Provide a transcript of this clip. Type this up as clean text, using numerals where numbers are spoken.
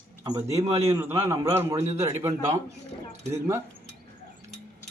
நம்ம தீபாவளின்றதுனால நம்மளால் முடிஞ்சதை ரெடி பண்ணிட்டோம். இதுக்குமே.